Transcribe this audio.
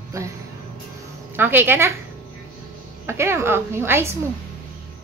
Okay ka na? Okay na. Oh, yung eyes mo.